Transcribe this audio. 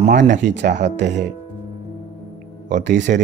नहीं चाहते हैं। और तीसरी।